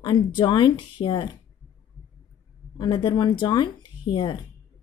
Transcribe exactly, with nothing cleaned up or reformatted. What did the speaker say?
and joint here. Another one joint here.